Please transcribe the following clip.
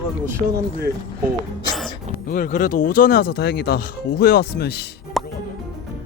가지고 시원한데 더워. 이걸 그래도 오전에 와서 다행이다. 오후에 왔으면 씨.